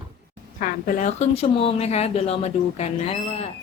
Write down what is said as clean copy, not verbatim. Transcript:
ผ่านไปแล้วครึ่งชั่วโมงนะคะ เดี๋ยวเรามาดูกันนะว่า